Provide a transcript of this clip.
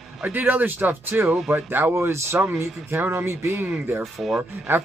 I did other stuff too, but that was something you could count on me being there for.